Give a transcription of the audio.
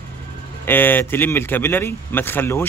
تلم ال capillary، ما تخليهوش.